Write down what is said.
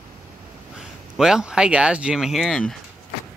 Well, hey guys, Jimmy here, and